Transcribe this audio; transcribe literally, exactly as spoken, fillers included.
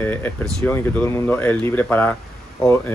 Expresión y que todo el mundo es libre para